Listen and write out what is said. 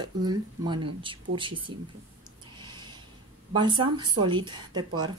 Îl mănânci, pur și simplu. Balsam solid de păr.